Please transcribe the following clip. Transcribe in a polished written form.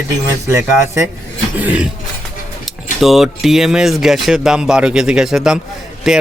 TMS লেখা আছে। তো টিএমএস গ্যাসের দাম 12 কেজি গ্যাসের দাম।